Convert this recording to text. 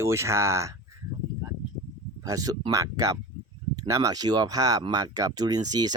โอชา ผสมหมักกับ น้ำหมักชีวภาพ หมักกับจุลินทรีย์